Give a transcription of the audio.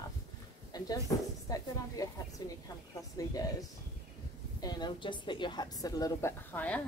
And just stick that under your hips when you come cross-legged, and it'll just let your hips sit a little bit higher.